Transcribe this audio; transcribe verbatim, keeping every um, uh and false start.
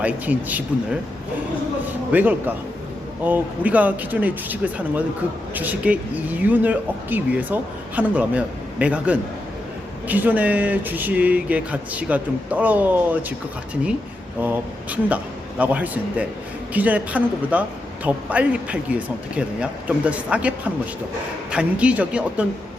YTN 지분을. 왜 그럴까? 어, 우리가 기존의 주식을 사는 것은 그 주식의 이윤을 얻기 위해서 하는 거라면 매각은 기존의 주식의 가치가 좀 떨어질 것 같으니 어, 판다 라고 할 수 있는데, 기존에 파는 것보다 더 빨리 팔기 위해서 어떻게 해야 되냐? 좀 더 싸게 파는 것이죠. 단기적인 어떤